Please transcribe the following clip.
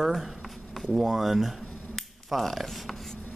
1, 5.